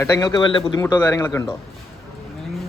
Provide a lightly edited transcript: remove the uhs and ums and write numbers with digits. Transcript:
ഏട്ടാ, നിങ്ങൾക്ക് വല്ല ബുദ്ധിമുട്ടോ കാര്യങ്ങളൊക്കെ ഉണ്ടോ?